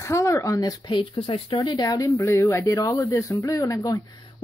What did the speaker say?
Color on this page, because I started out in blue. I did all of this in blue, and I'm going,